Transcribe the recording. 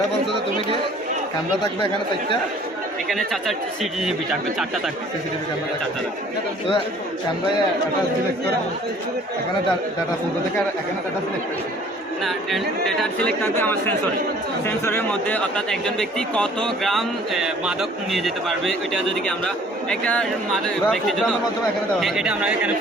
বলছো যে তুমি কি ক্যামেরা থাকবে এখানে চারটা? এখানে চারটা সিসিটিভি থাকবে, চারটা থাকবে। সিসিটিভি ক্যামেরা থাকবে। চারটা থাকবে। তো ক্যামেরায় এটা সিলেক্ট করে এখানে ডাটা পূর্ব থেকে আর এখানে ডাটা সিলেক্ট করে। না, ডেটা সিলেক্ট থাকবে আমার সেন্সরের মধ্যে, অর্থাৎ একজন ব্যক্তি কত গ্রাম মাদক নিয়ে যেতে পারবে, ওইটা যদি কি আমরা একটা মাদক ব্যক্তির জন্য ওরা প্রোগ্রামের মাধ্যমে এখানে দেওয়া হ্যাঁ, এটা আমরা এখানে।